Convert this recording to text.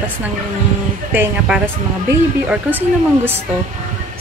Ng tenga para sa mga baby or kung sino mang gusto.